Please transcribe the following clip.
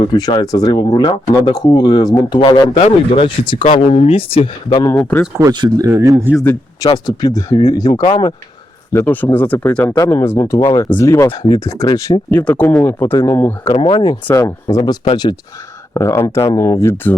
Виключається зривом руля. На даху змонтували антенну і, до речі, цікавому місці в даному оприскувачі він їздить часто під гілками. Для того, щоб не зацепити антенну, ми змонтували зліва від криші і в такому потайному кармані. Це забезпечить антенну від